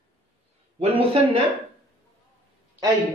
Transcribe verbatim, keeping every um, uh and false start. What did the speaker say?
والمثنى أي.